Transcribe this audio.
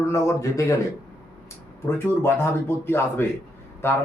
নগর যেতে গেলে প্রচুর বাধা বিপত্তি আসবে। তার।